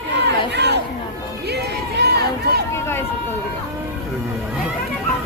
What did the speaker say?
말씀하시나 봐. 아유, 저쪽에 가 있을 걸 그래. 그러게요.